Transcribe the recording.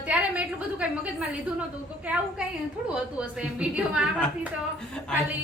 ત્યારે મેં એટલું બધું કઈ મગજમાં લીધું નહોતું કે આવું કઈ થોડું હતું હશે એમ વિડીયોમાં, આમાંથી તો ખાલી.